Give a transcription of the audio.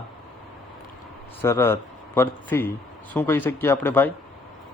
શરત પરથી શું કહી શકીએ આપણે ભાઈ?